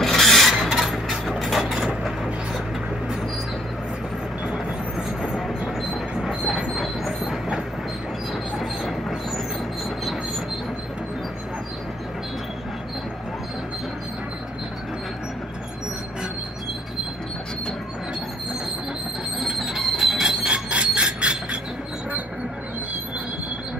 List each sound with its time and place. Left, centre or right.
0.0 s filing: centre
0.7 s a sound: centre
1.1 s mechanisms: centre
5.2 s train: centre
19.4 s train: centre
20.4 s a sound: right